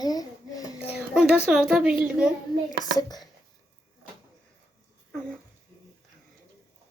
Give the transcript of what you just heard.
Ondan sonra da bir limon sık.